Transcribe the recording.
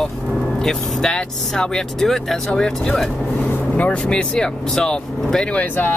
If that's how we have to do it, that's how we have to do it in order for me to see them. So, but anyways,